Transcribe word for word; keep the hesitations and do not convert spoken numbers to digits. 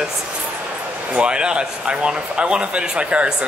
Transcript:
Why not? I wanna, I wanna finish my car so.